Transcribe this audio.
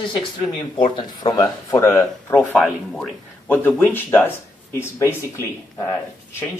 This is extremely important for a profiling mooring. What the winch does is basically change.